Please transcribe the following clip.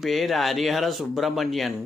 பேர் ஹரிஹர சுப்பிரமணியன்.